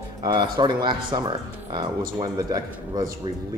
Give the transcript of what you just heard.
Starting last summer was when the deck was released.